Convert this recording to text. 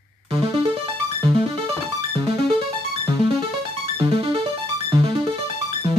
(no speech)